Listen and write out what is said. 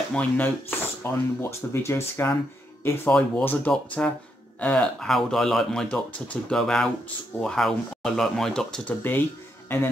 My notes on what's the video scan. If I was a doctor, how would I like my doctor to go out, or how I like my doctor to be? And then